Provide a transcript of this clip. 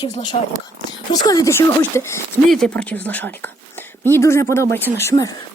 Злошарика. Розказуйте, що ви хочете змінити проти Злошарика. Мені дуже не подобається наш мер.